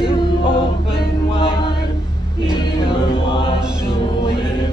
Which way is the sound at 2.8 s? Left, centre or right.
Left.